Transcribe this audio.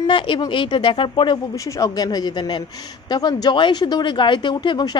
না এবং এইটা দেখার পরে অপু বিশ্বাস অজ্ঞান হয়ে যেতে নেন। তখন জয় এসে দৌড়ে গাড়িতে উঠে এবং।